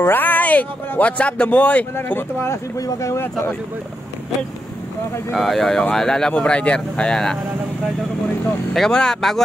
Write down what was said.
Alright! What's up, the boy? Wala, nandito wala si Boy Wagayway at saka si Boy. Hey, mga kaibigan. Ay, alala mo, rider. Ayan ah. Alala mo, rider ko po rito. Teka muna, bago.